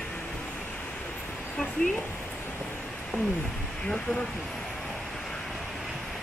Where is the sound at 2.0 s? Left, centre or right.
Left.